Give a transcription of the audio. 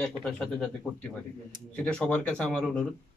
একতার সাথে যাতে করতে পারি, সেটা সবার কাছে আমার অনুরোধ।